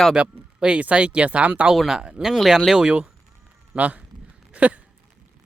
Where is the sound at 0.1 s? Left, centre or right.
Centre.